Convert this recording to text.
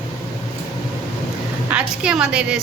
আজকে আমাদের।